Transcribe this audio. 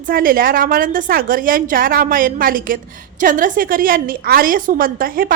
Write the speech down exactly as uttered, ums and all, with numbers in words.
झालेल्या रामानंद सागर यांच्या रामायण मालिकेत चंद्रशेखर यांनी आर्य सुमंत हे.